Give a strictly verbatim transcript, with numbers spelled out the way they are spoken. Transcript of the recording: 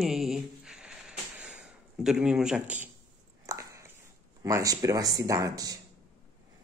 E dormimos aqui. Mais privacidade.